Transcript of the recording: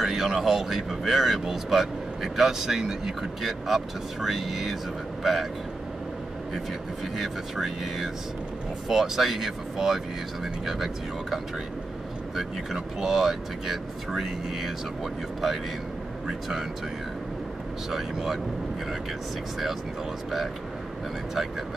On a whole heap of variables, but it does seem that you could get up to 3 years of it back if you're here for 3 years, or five, say you're here for 5 years and then you go back to your country, that you can apply to get 3 years of what you've paid in returned to you. So you might get $6,000 back and then take that back.